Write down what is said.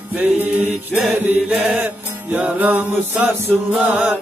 Beyikler ile yaramı sarsınlar.